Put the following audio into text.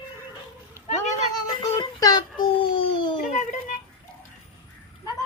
Kuttappu.